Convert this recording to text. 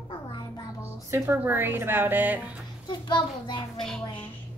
A lot of bubbles. Super worried about it. There's bubbles everywhere.